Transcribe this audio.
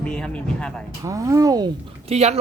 มีครับมี5ใบ อ้าวที่ยัด